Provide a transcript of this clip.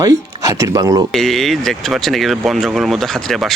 হয় হাতির বাংলো। এই দেখতে পাচ্ছেন এখানে বন জঙ্গলের মধ্যে হাতিরা বাস।